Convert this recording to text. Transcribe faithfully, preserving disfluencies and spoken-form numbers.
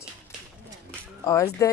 Ось де.